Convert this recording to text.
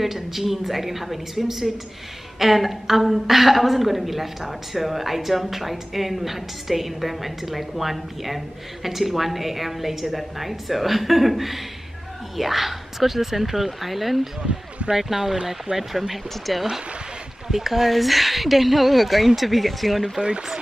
And jeans. I didn't have any swimsuit, and I wasn't going to be left out, so I jumped right in. We had to stay in them until like 1 p.m. until 1 a.m. later that night. So yeah, let's go to the central island. Right now we're like wet from head to toe because I don't know we're going to be getting on a boat.